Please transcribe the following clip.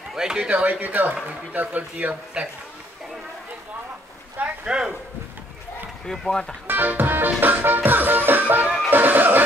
Weituhto, weituhto, weituhto, koldiong tek. Go. Pwongada.